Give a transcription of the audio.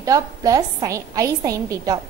Plus sin i sin theta.